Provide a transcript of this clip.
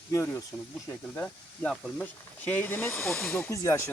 Görüyorsunuz bu şekilde yapılmış. Şehidimiz 39 yaşında.